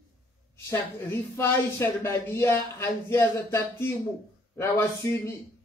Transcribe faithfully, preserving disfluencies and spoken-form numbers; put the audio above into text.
Rifai sharibalia hanzia za taratibu rawasili.